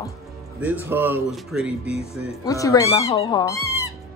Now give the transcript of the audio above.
This haul was pretty decent. What you rate my whole haul?